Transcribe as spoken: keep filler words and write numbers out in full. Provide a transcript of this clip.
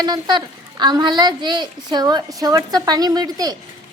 नंतर आम्हाला जे शेव शेवटचं पाणी मिळते.